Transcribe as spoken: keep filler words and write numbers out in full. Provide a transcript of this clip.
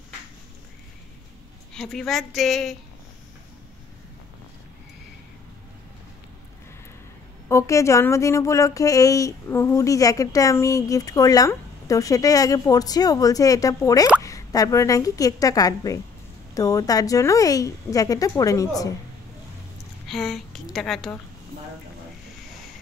Happy birthday. ওকে জন্মদিন উপলক্ষে এই হুডি জ্যাকেটটা আমি গিফট করলাম, তো সেটাই আগে পরছে। ও বলছে এটা পরে তারপরে নাকি কেকটা কাটবে, তো তার জন্য এই জ্যাকেটটা পরে নিচ্ছে। হ্যাঁ, কেকটা কাটো।